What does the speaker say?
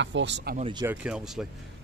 Paphos. I'm only joking, obviously.